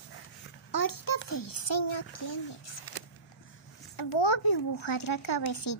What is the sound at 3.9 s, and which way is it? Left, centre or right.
A child's voice, left.